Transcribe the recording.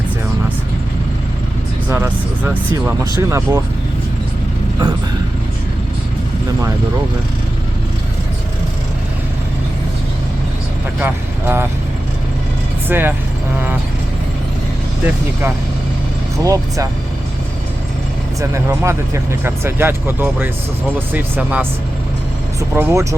Це у нас зараз засіла машина, бо немає дороги. Така це техніка хлопця. Це не громади техніка, це дядько добрий зголосився нас супроводжувати.